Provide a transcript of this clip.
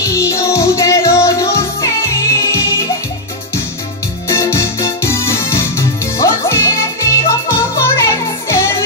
De los.